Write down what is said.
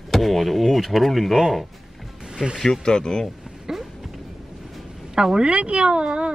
어, 맞아. 오, 잘 어울린다. 좀 귀엽다, 너. 응? 나 원래 귀여워.